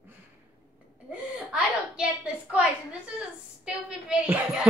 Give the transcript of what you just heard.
I don't get this question. This is a stupid video, guys.